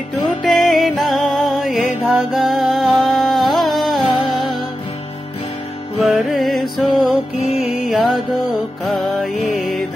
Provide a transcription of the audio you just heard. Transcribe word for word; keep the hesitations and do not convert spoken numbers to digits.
टूटे ना ये धागा, बरसों की यादों का ये।